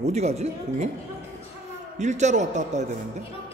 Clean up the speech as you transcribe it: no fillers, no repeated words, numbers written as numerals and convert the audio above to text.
어디 가지? 공이? 일자로 왔다 갔다 해야 되는데?